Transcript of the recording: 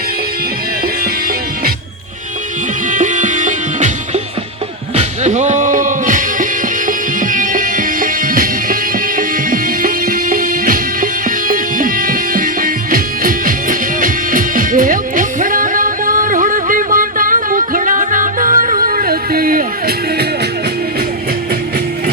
જય હો. એ મુખડાના મારુડતી માતા, મુખડાના મારુડતી.